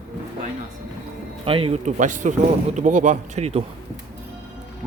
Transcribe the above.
많이 나왔어. 아니, 이것도 맛있어서 이것도 먹어봐. 체리도.